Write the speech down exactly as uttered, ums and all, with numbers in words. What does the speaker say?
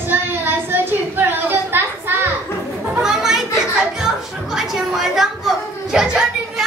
双眼来说去，不然我就打死他。妈妈一天才给我十块钱买糖果，求求你不要。